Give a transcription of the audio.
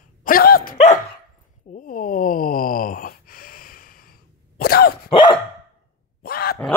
Oh. What?